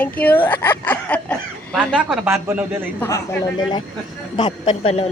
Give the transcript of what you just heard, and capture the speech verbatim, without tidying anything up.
Thank you. भात दाखव ना, भात बनवलेला आहे. भात बनवलेला आहे, भात पण बनवला.